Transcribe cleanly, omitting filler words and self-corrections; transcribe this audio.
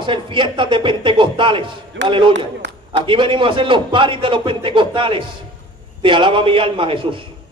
Hacer fiestas de pentecostales. Aleluya. Aquí venimos a hacer los paris de los pentecostales. Te alaba mi alma, Jesús.